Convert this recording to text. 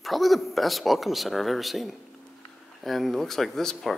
Probably the best welcome center I've ever seen. And it looks like this part.